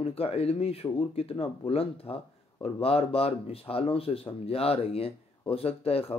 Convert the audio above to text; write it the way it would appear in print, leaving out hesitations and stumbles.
उनका इल्मी शऊर कितना बुलंद था और बार बार मिसालों से समझा रही हैं। हो सकता है।